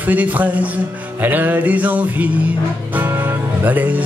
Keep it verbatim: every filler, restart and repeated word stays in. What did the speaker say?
Des fraises, elle a des envies balèzes.